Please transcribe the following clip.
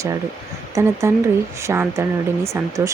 తన తండ్రి శాంతనుడిని సంతోష.